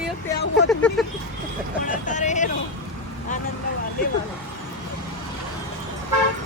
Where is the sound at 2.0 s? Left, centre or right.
Left.